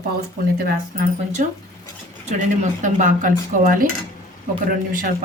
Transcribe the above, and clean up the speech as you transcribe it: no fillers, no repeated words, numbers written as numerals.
పావు స్పూన్ అయితే వేస్తున్నాను కొంచెం. చూడండి, మొత్తం బాగా కలుపుకోవాలి. ఒక 2 నిమిషాల.